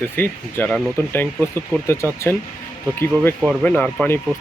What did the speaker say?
যারা নতুন ট্যাঙ্ক প্রস্তুত করতে চাচ্ছেন তো কিভাবে করবেন আর পানি।